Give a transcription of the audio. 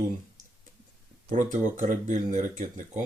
Противокорабельний ракетний комплекс.